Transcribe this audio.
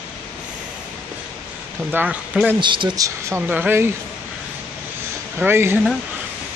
Vandaag plenst het van de regenen.